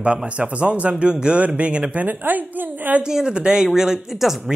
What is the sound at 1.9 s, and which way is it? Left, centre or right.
Speech, right.